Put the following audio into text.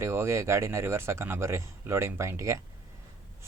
ಹೋಗಿ ಗಾಡಿನ ರಿವರ್ಸ್ ಹಾಕೋಣ ಬರ್ರಿ ಲೋಡಿಂಗ್ ಪಾಯಿಂಟ್ಗೆ.